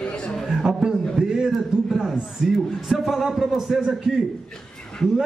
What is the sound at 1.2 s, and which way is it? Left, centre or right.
A man's voice, centre.